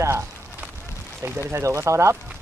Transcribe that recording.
さあ左サイド小笠原。